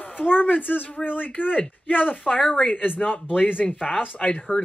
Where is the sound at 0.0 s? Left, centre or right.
Left.